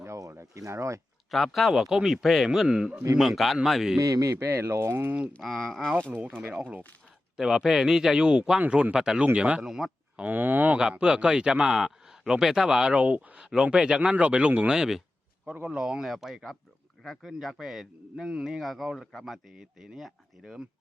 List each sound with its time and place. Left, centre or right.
0.0 s speech: right
1.3 s speech: centre
3.2 s speech: centre
3.9 s speech: right
5.4 s speech: centre
6.1 s speech: right
7.3 s a man's voice: centre
9.6 s speech: centre
10.3 s speech: right
10.8 s a man's voice: centre
13.5 s a man's voice: centre
14.7 s a man's voice: centre